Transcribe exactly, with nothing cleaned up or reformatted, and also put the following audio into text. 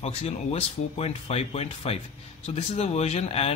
Oxygen O S four point five point five. So this is the version, and